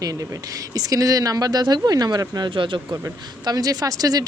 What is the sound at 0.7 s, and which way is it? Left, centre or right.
Speech, right.